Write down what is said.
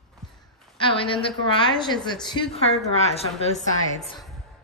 Oh, and then the garage is a two-car garage on both sides.